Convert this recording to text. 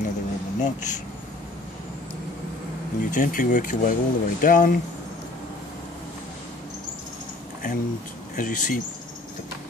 Another Roman notch. And you gently work your way all the way down, and as you see,